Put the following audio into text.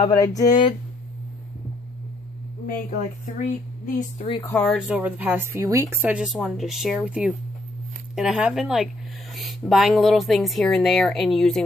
But I did make like these three cards over the past few weeks, so I just wanted to share with you. And I have been like buying little things here and there and using.